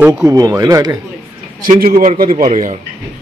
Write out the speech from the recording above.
ओकुबोमा होइन अहिले? सिन्जुकुबाट कति पऱ्यो यहाँ?